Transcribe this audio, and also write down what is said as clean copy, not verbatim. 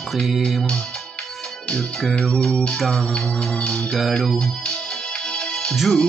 Pris-moi le cœur au plein galop. Joue.